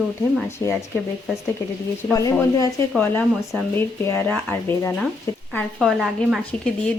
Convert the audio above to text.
উঠে মাসি আজকে ব্রেকফাস্টে কেটে দিয়েছিল। ফলের মধ্যে আছে কলা, মোসাম্বির, পেয়ারা আর বেদানা। আর ফল আগে মাসিকে দিয়ে।